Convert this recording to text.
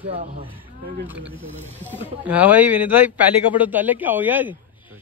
हाँ भाई विनीत भाई पहले कपड़े उतार ले, क्या हो गया आज?